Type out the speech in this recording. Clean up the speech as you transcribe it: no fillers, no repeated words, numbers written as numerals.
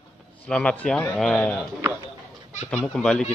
Selamat siang, ketemu kembali.